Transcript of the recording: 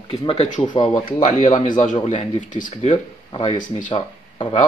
كيف ما كتشوفوا هو طلع لي la mise à jour اللي عندي في ال disque dur، راهي سميتها.